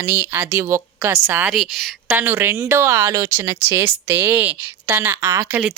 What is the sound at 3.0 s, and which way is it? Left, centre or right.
Speech, right.